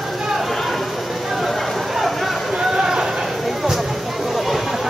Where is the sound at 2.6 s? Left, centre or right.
Centre.